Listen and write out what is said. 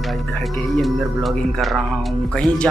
Guys घर के ही अंदर ब्लॉगिंग कर रहा हूँ, कहीं जा।